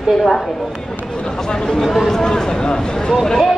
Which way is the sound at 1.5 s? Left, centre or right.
Left.